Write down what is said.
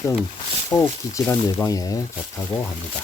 등 호흡기 질환 예방에 좋다고 합니다.